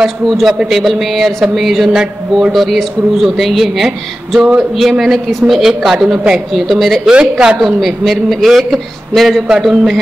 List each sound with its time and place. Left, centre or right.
0.0 s speech: centre
4.4 s speech: right
4.7 s a woman's voice: centre
7.1 s a woman's voice: centre
7.8 s a woman's voice: centre